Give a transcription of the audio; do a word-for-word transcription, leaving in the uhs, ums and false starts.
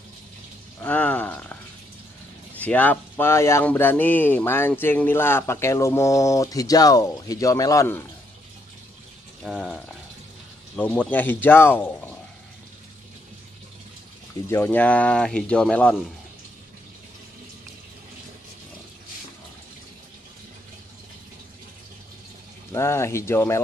Ah, siapa yang berani mancing nila pakai lumut hijau, hijau melon? Nah, lumutnya hijau, hijaunya hijau melon. Nah, hijau melon.